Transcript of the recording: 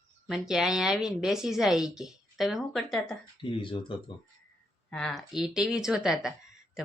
મને કે અહીંયા આવીને બેસી જાય. ઈ કે તમે શું કરતા હતા? ટીવી જોતો હતો. હા, એ ટીવી જોતા હતા. તો.